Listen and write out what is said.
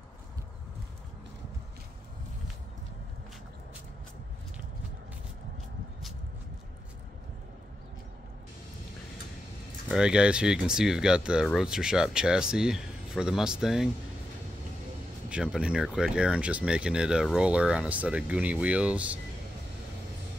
Alright guys, here you can see we've got the Roadster Shop chassis for the Mustang. Jumping in here quick, Aaron's just making it a roller on a set of Goonie wheels.